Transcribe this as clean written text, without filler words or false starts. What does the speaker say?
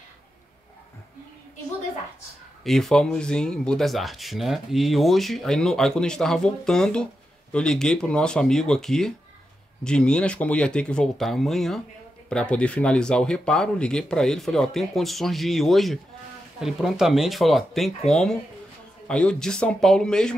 Embu das Artes. E fomos em Embu das Artes, né? E hoje, aí quando a gente estava voltando, eu liguei pro nosso amigo aqui de Minas, como eu ia ter que voltar amanhã para poder finalizar o reparo, liguei para ele, falei, ó, tem condições de ir hoje? Ele prontamente falou, ó, tem como. Aí eu de São Paulo mesmo.